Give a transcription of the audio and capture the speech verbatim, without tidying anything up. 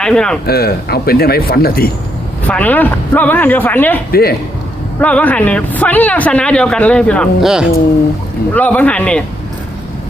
พี่น้อง เออเอาเป็นจังไหนฝันละที ฝันรอบวังหันกับฝันเนี่ย ดิ รอบวังหันเนี่ยฝันลักษณะเดียวกันเลยพี่น้อง เออ รอบวังหันเนี่ย